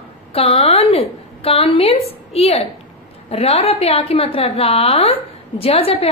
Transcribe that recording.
कान, कान means year. र र पे आ की मात्रा रा, ज ज पे।